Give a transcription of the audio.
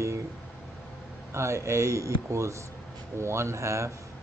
IA equals 1/2.